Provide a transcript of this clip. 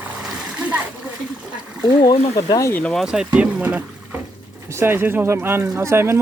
มันได้บ่เบิด โอ้ย มันก็ได้แล้วว่าใส่เต็มหมดนะ ใส่สองสามอัน เอาใส่มัน